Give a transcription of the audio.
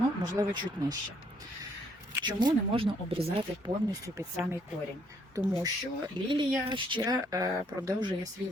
Можливо, чуть нижче. Чому не можна обрізати повністю під самий корінь? Тому що лілія ще продовжує свій